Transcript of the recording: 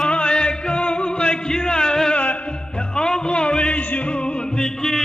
Yeka kire ava wê ji rûndikî.